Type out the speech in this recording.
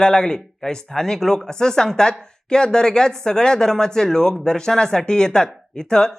लागली. काही स्थानिक लोक असं सांगतात की या दर्ग्यात सगळ्या धर्माचे लोक दर्शनासाठी येतात. इथं.